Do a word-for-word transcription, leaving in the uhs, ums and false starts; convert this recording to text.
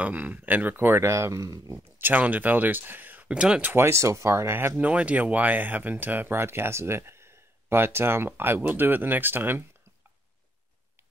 Um, and record um, Challenge of Elders. We've done it twice so far, and I have no idea why I haven't uh, broadcasted it. But um, I will do it the next time.